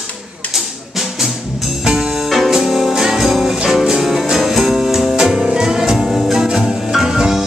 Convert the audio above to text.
(no speech)